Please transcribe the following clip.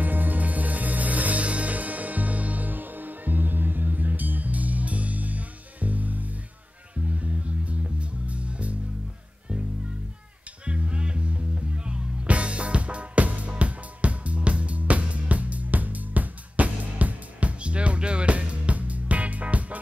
Still doing it.